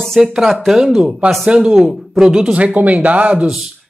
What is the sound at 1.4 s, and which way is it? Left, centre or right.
Speech, right.